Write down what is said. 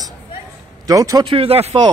Don't touch me with that phone.